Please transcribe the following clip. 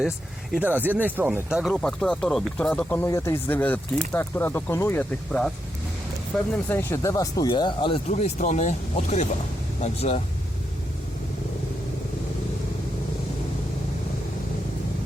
I teraz z jednej strony ta grupa, która to robi, która dokonuje tej zgrzebyki, ta, która dokonuje tych prac, w pewnym sensie dewastuje, ale z drugiej strony odkrywa. Także.